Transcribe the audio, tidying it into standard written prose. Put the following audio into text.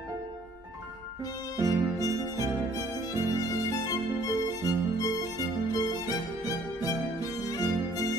(no speech)